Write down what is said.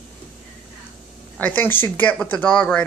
I think she'd get with the dog right